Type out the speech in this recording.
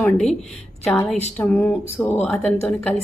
అండి, చాలా ఇష్టము. సో అతనితో కలిసి.